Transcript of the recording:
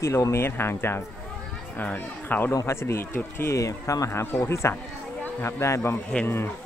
กิโลเมตรห่างจาก เขาดงพระสิริจุดที่พระมหาโพธิสัตว์นะครับได้บำเพ็ญ